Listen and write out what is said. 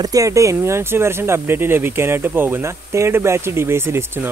അടുത്തയായിട്ട് enhanced വെർഷന്റെ update ലഭിക്കാനായിട്ട് പോകുന്ന third batch device list.